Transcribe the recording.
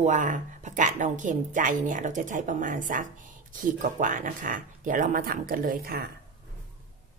ผักกาดดองเค็มใจเนี่ยเราจะใช้ประมาณสักขีดกว่าๆนะคะ เดี๋ยวเรามาทำกันเลยค่ะ